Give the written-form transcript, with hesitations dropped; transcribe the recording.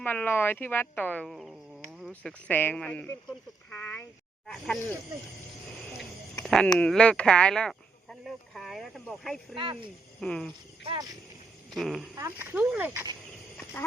มาลอยที่วัดต่อโอ้โหรู้สึกแสงมัน เป็นคนสุดท้ายท่าน ท่านเลิกขายแล้ว ท่านเลิกขายแล้วท่านบอกให้ฟรี อืม ตามครูเลย